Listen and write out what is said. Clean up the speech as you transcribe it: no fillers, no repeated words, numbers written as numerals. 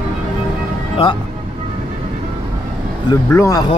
Ah, le blanc à